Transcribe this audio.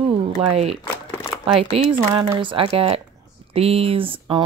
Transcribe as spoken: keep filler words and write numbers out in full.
Like, like these liners, I got these on.